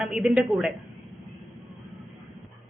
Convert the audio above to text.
ഇതിന്റെ കൂടെ.